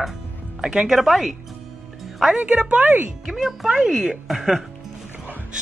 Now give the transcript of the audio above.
I can't get a bite. I didn't get a bite. Give me a bite.